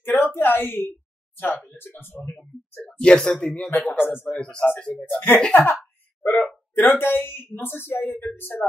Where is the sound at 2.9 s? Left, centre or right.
Centre.